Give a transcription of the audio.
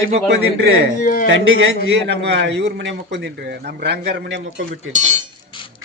ಮಕ್ಕೊಂದಿನ್ರಿ ತಂಡಿಗೆ ಅಂಜಿ ನಮ್ಮ ಇವ್ರ ಮನೆ ಮಕ್ಕೊಂದಿನ್ರಿ, ನಮ್ಮ ರಂಗರ ಮನೆ ಮಕ್ಕೊಂಡ್ಬಿಟ್ಟಿನ್ರಿ.